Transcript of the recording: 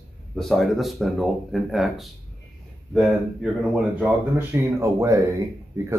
the side of the spindle in X. Then you're going to want to jog the machine away because